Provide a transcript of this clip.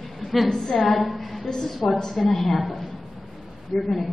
He said, this is what's going to happen. You're going to